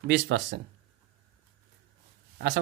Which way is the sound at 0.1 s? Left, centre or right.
Right.